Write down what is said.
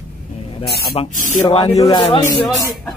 Nih, ada Abang Irwan juga nih.